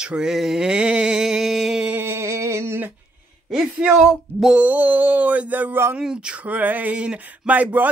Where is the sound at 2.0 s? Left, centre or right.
Right.